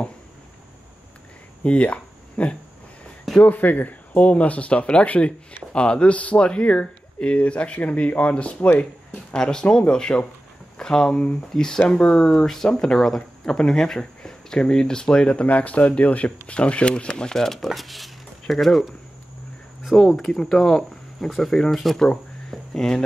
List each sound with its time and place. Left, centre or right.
1.6 s a sound: left
3.3 s speech: left; by 12.3 s centre
12.3 s speech: centre
20.2 s speech: centre